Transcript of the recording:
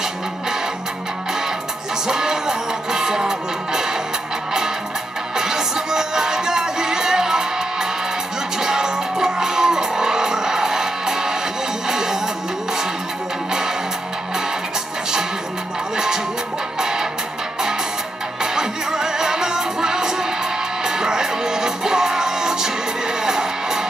It's something like a flower. You're something like I hear. You got a bottle. You know me, I love sleeping, especially in knowledge chamber. But here I am in prison, right with a bottle chair.